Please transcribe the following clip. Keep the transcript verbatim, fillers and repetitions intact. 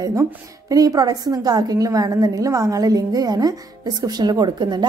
പിന്നെ ഈ പ്രോഡക്ട്സ് നിങ്ങൾക്ക് ആർക്കെങ്കിലും വേണമെന്നുണ്ടെങ്കിൽ വാങ്ങാനുള്ള ലിങ്ക് ഞാൻ ഡിസ്ക്രിപ്ഷനിൽ കൊടുക്കുന്നുണ്ട്.